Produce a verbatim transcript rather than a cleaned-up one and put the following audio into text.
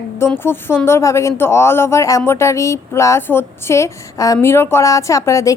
একদম খুব সুন্দরভাবে কিন্তু all over embroidery plus হচ্ছে মিরর করা আছে, আপনারা।